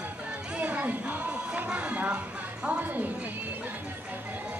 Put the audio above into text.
9番セカンド大井。